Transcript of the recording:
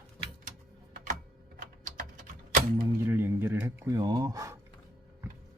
냉방기를 연결을 했고요.